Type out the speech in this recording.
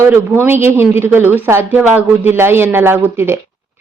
ಅವರು ಭೂಮಿಗೆ ಹಿಂದಿರುಗಲು ಸಾಧ್ಯವಾಗುವುದಿಲ್ಲ ಎನ್ನಲಾಗುತ್ತಿದೆ.